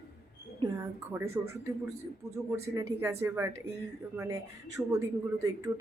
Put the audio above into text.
ঘরে সরস্বতী পুজো করছি না ঠিক আছে, বাট এই মানে শুভ দিনগুলো তো একটু।